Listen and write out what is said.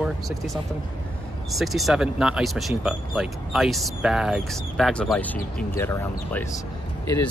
60 something? 67, not ice machines, but like ice bags, bags of ice you can get around the place. It is.